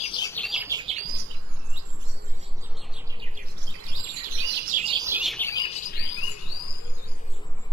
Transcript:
(no speech)